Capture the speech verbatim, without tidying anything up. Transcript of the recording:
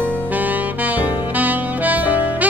(no speech)